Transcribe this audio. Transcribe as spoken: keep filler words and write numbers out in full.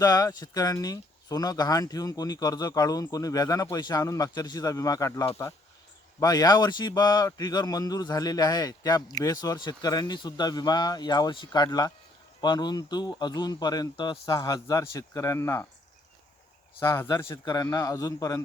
शेतकऱ्यांनी सोनं गहाण ठेवून, कोणी कर्ज काढून, कोणी व्याजानं पैसे आणून मागच्या वर्षीचा विमा काढला होता. बा यावर्षी बा ट्रिगर मंजूर झालेले आहे, त्या बेसवर शेतकऱ्यांनी सुद्धा विमा यावर्षी काढला. परंतु अजूनपर्यंत सहा हजार शेतकऱ्यांना सहा हजार शेतकऱ्यांना अजूनपर्यंत.